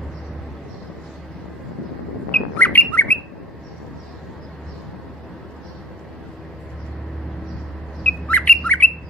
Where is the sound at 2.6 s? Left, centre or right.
Left.